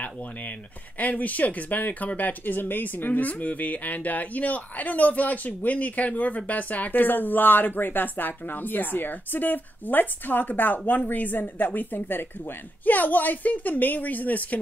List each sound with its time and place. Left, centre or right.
0.9 s speech: left